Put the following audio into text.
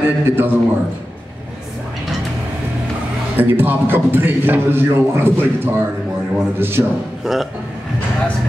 It doesn't work. And you pop a couple painkillers, you don't want to play guitar anymore. You want to just chill.